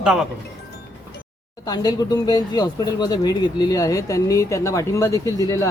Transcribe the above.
दावा करू. तांडेल कुटुंबियांची हॉस्पिटलमध्ये भेट घेतलेली आहे. त्यांनी त्यांना पाठिंबा देखील दिलेला.